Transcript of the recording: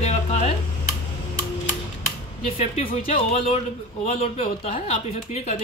दे रखा है। ये सेफ्टी स्विच है, ओवरलोड पे होता है। आप इसे क्लिक कर।